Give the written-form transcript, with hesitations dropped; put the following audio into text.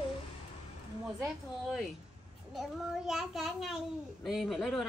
Mua dép thôi. Để mua ra cái này. Đây mẹ lấy đôi.